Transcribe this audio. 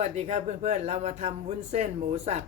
วัสดีครับเพื่อนๆ เรามาทำวุ้นเส้นหมูสับ